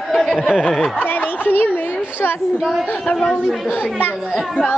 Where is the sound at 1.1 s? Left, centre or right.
Left.